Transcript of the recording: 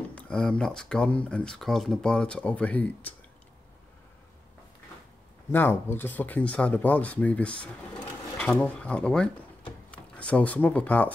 That's gone and it's causing the boiler to overheat. Now we'll just look inside the boiler, just move this panel out of the way. So some other parts.